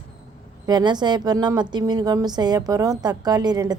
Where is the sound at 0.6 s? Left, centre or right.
Centre.